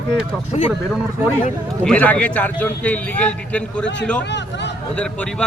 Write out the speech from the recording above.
Talk show করে বেরোনোর পরই এর আগে চারজনকে ইলিগেল ডিটেন করেছিল, ওদের পরিবার।